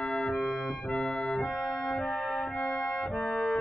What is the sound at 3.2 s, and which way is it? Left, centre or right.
Music, centre.